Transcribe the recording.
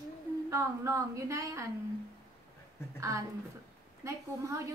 น้องอยู่ในกลุ่มเฮาอยู่